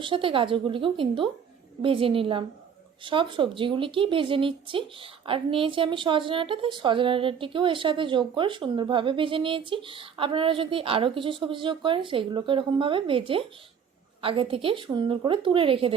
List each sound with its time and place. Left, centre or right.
0.0 s a woman's voice: centre